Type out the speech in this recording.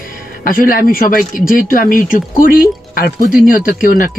আসলে আমি সবাই, যেহেতু আমি ইউটিউব করি আর প্রতিনিয়ত কেউ না।